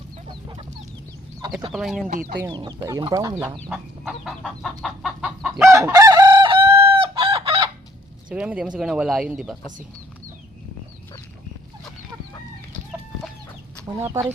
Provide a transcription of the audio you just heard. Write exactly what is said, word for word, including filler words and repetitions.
Ito pala yung nandito, yung, yung brown wala pa. Di ba? Siguro naman hindi mo siguro nawala yun, di ba? Kasi wala pa rin.